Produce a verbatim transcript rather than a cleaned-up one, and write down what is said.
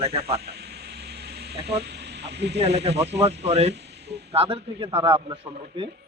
এলাকায় পাঠান। এখন আপনি যে এলাকায় বসবাস করেন, তো কাদের থেকে তারা আপনার সম্পর্কে?